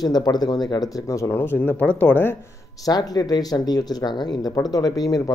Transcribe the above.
இந்த படத்துக்கு வந்து கிடச்சிருக்குன்னு சொல்லணும். ஸோ இந்த படத்தோட சேட்டலைட் ரைட்ஸ் சன் டிவி வச்சுருக்காங்க. இந்த படத்தோட ப்ரீமியர்.